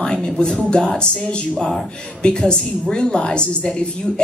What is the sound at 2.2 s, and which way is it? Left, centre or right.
A woman's voice, left.